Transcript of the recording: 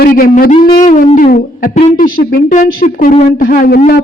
ಅವರಿಗೆ ಮೊದಲನೇ ಒಂದು ಅಪ್ರೆಂಟಿಸ್ಶಿಪ್, ಇಂಟರ್ನ್ಶಿಪ್ ಕೊಡುವಂತಹ ಎಲ್ಲ.